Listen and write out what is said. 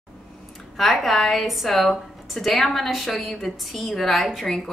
Hi guys, so today I'm going to show you the tea that I drink.